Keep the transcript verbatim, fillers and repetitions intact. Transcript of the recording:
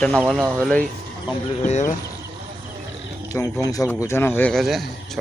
নামানো হলেই কমপ্লিট হয়ে যাবে। চোং ফোং সব গোছানো হয়ে গেছে।